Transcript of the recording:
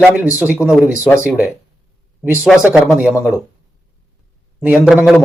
ഇസ്ലാമിൽ വിശ്വസിക്കുന്ന ഒരു വിശ്വാസിയുടെ വിശ്വാസ കർമ്മ നിയമങ്ങളും നിയന്ത്രണങ്ങളും.